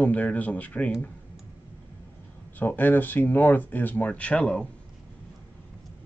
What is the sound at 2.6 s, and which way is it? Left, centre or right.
Speech, left.